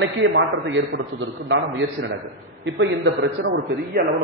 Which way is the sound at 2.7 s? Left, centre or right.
Right.